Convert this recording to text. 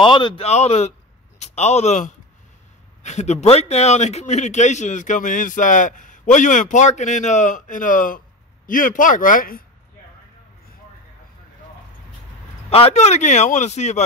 All the breakdown in communication is coming inside. Well, you in parking you in park, right? Yeah, right now I'm in park and I turned it off. All right, do it again. I want to see if I